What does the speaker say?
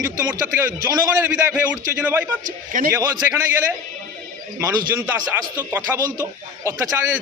সংযুক্ত মোর্চা থেকে জনগণের বিধায়ক হয়ে উঠছে, ওই জন্য ভয় পাচ্ছে। যখন সেখানে গেলে মানুষজন তো আসতো, কথা বলতো, অত্যাচারের।